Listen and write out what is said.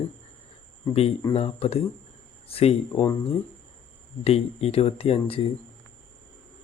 B 40, C 1, D 25.